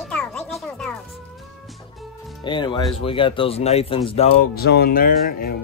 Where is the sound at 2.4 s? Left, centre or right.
Centre.